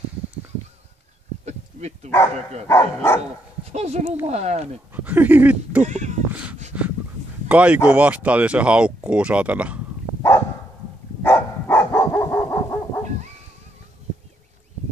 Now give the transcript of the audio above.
Vittu pökö. Se on sun oma ääni. Vittu. Kaiku vastaan, niin se haukkuu, saatana.